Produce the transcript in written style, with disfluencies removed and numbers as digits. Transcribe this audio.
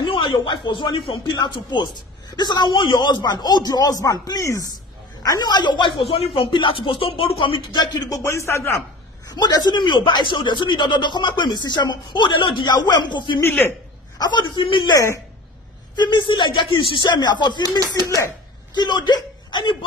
Knew how your wife was running from pillar to post. This one, I want your husband. Hold your husband, please. I knew how your wife was running from pillar to post. Tó ń borúkọ mi jẹ́ kiri gbogbo Instagram. Mo dẹ̀ tún ní mi ò bá ẹ ṣe, o dẹ̀ tún ní dandandan kọ́ má pè mí síṣẹ́ mọ́. Ó dẹ̀ lọ dìyàwó ẹ̀ mú kó fi mí lẹ̀. Afọ́dù, fi mí lẹ̀. Fi mí sílẹ̀, jẹ́ kí n ṣiṣẹ́ mi. Àfọ́, fi mí sílẹ̀. Kí ló dé? Anybody.